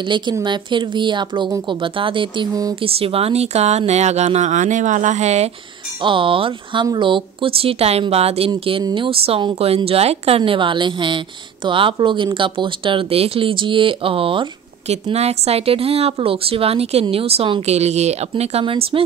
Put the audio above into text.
लेकिन मैं फिर भी आप लोगों को बता देती हूँ कि शिवानी का नया गाना आने वाला है और हम लोग कुछ ही टाइम बाद इनके न्यू सॉन्ग को एंजॉय करने वाले हैं। तो आप लोग इनका पोस्टर देख लीजिए और कितना एक्साइटेड हैं आप लोग शिवानी के न्यू सॉन्ग के लिए, अपने कमेंट्स में।